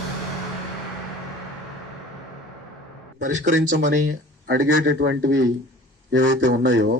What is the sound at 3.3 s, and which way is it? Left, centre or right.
Speech, right.